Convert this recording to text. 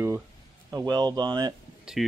A weld on it to